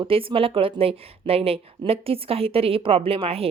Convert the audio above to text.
तेच मला कळत नाही. नाही नाही, नक्कीच काहीतरी प्रॉब्लेम आहे.